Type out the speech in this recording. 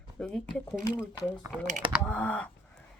여기 이렇게 고무로 되어 있어요. 와.